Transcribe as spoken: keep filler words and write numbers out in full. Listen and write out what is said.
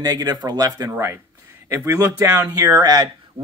Negative for left and right. If we look down here at